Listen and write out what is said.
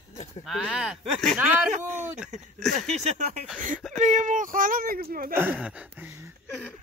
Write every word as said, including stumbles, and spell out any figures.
نه، نر بود. می‌گه ما خاله می‌گفت مادر.